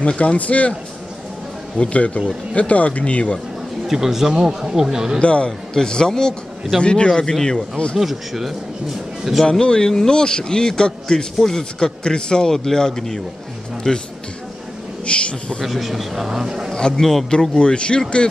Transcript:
На конце вот это вот, это огниво. Типа замок огнива, да? Да, то есть замок в виде огнива. Да? А вот ножик еще, да? Это да, ну и нож, и как используется как кресало для огнива. Угу. То есть покажи сейчас. Ага. Одно об другое чиркает.